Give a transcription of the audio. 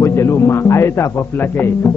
Ko jeliw ma, a ye taa fɔ fulakɛ ye.